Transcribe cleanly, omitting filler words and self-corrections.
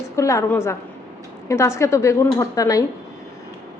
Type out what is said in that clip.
করলে আরও মজা। কিন্তু আজকে তো বেগুন ভর্তা নাই।